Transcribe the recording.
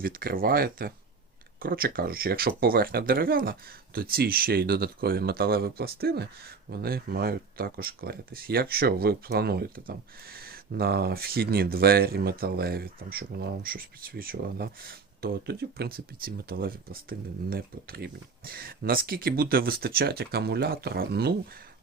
Відкриваєте. Коротше кажучи, якщо поверхня дерев'яна, то ці ще й додаткові металеві пластини, вони мають також клеїтись. Якщо ви плануєте там на вхідні двері металеві, там, щоб воно вам щось підсвічувало, да, то тоді, в принципі, ці металеві пластини не потрібні. Наскільки буде вистачати акумулятора? Ну,